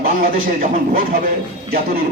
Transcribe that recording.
বাংলাদেশে যখন ভোট হবে, জাতীয়।